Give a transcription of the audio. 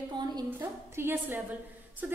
Electron in the 3s level. So.